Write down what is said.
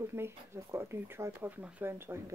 With me, because I've got a new tripod for my phone so I can go.